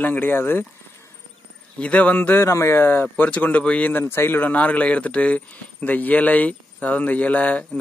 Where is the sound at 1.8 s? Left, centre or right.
Centre.